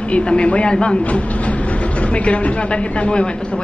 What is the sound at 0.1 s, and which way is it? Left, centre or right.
A man's voice, left.